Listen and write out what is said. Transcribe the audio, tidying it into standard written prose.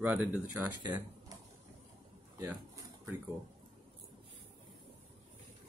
Right into the trash can. Yeah, pretty cool.